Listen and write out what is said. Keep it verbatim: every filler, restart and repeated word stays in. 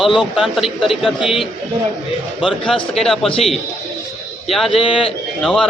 અલોકતાંત્રિક તરીકેથી બરખાસ્ત કર્યા પછી ત્યાં જે નવા